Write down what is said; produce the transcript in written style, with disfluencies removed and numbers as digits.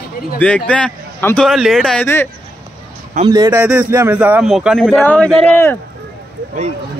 देखते हैं, हम थोड़ा लेट आए थे, हम लेट आए थे इसलिए हमें ज़्यादा मौका नहीं मिला। भाई।